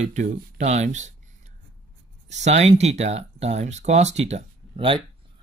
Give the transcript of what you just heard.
2 times sine theta times cos theta, right?